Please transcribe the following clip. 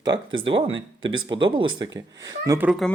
Так, ти здивований? Тобі сподобалось таке? Ну, прокоментуй.